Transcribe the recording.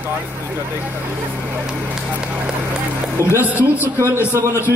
Um das tun zu können, ist aber natürlich